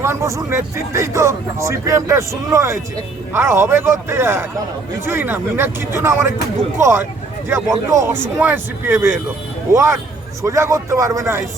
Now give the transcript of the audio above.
বিমান বসুর নেতৃত্বেই তো সিপিএমটা শূন্য হয়েছে, আর হবে করতে এক কিছুই না। মীনাক্ষীর জন্য আমার একটু দুঃখ হয় যে বড্ড অসময়ে সিপিএম এলো, ও আর সোজা করতে পারবে না এই।